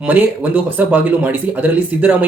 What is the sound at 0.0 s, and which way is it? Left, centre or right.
Speech, right.